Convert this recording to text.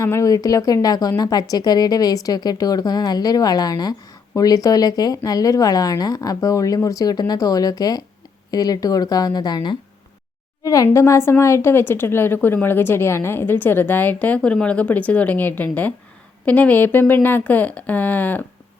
നമ്മൾ വീട്ടിലൊക്കെ ഉണ്ടാക്കുന്ന പച്ചക്കറിയുടെ വേസ്റ്റൊക്കെ ഇട്ട് കൊടുക്കുന്ന നല്ലൊരു വളമാണ്. ഉള്ളിത്തോലൊക്കെ നല്ലൊരു വളമാണ്. അപ്പോൾ ഉള്ളി മുറിച്ച് കിട്ടുന്ന തോലൊക്കെ ഇതിലിട്ട് കൊടുക്കാവുന്നതാണ്. 2 മാസമായിട്ട് വെച്ചിട്ടുള്ള ഒരു കുരുമുളക് ചെടിയാണ്. ഇതിൽ ചെറുതായിട്ട് കുരുമുളക് പിടിച്ചു തുടങ്ങിയിട്ടുണ്ട്. പിന്നെ വേപ്പിൻ പിണ്ണാക്ക്.